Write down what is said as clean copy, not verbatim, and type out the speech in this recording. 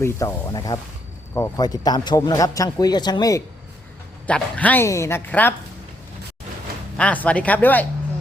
ยต่อนะครับ ก็คอยติดตามชมนะครับ ช่างกุยกับช่างเมฆ จัดให้นะครับ สวัสดีครับด้วย